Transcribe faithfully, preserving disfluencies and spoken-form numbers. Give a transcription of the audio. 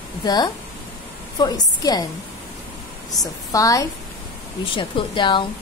the for its skin. So five, we shall put down.